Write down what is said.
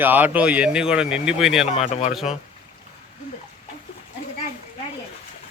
Auto ఇవన్నీ కూడా నిండిపోయినాయి అన్నమాట వర్షం.